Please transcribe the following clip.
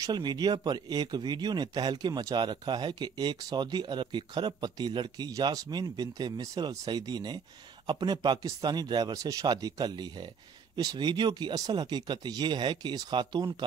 Social media पर एक video ने तहलके मचा रखा है कि एक सऊदी अरब की खरबपति लड़की यास्मीन बिनते मिसल अल सईदी ने अपने पाकिस्तानी ड्राइवर से शादी कर ली है। इस वीडियो की असल हकीकत ये है कि इस खातून का।